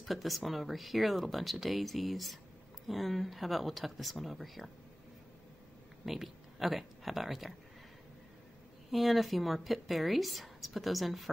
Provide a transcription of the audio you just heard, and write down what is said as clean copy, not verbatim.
Put this one over here, a little bunch of daisies. And how about we'll tuck this one over here? Maybe. Okay, how about right there? And a few more pip berries. Let's put those in first.